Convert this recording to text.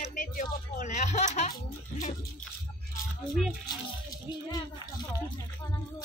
เม็ดเดียวก็พอแล้ว